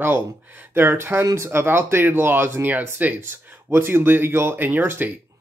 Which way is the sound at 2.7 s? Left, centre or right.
Right.